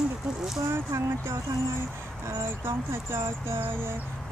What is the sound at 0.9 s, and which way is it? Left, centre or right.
Speech, right.